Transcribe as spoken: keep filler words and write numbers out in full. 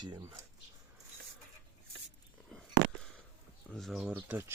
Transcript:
Сім. Загортач.